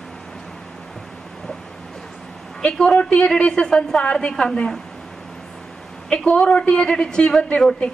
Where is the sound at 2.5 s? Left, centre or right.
Centre.